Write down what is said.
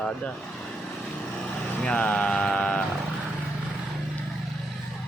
Nga.